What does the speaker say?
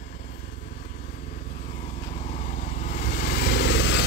(no speech)